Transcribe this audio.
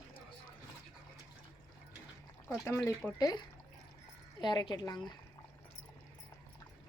கொத்தமல்லி போட்டு இறக்கிடலாங்க.